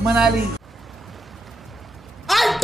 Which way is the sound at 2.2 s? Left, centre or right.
Centre.